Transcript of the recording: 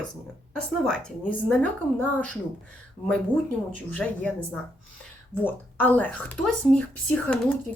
Основательні, з намеком на шлюб в майбутньому чи вже є, не знаю. Вот. Але хтось міг психануть.